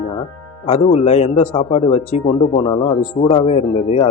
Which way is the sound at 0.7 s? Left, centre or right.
Left.